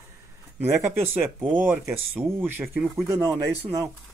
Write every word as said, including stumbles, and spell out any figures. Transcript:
Não é que a pessoa é porca, é suja, que não cuida não, não é isso não.